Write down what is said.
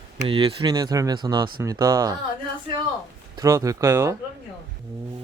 네, 예술인의 삶에서 나왔습니다. 아, 안녕하세요. 들어와도 될까요? 아, 그럼요. 오.